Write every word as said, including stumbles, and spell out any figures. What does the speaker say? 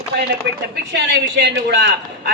పైన పెట్టిన భిక్ష అనే విషయాన్ని కూడా.